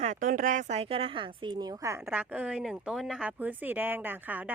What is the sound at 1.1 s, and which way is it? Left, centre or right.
Speech, right.